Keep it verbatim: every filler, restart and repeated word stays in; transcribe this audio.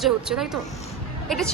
হচ্ছে, তাই তো? এটা।